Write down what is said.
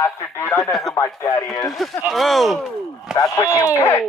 Bastard, dude. I know who my daddy is. Oh! That's what you get.